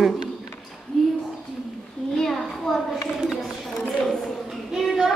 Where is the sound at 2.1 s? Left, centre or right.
Centre.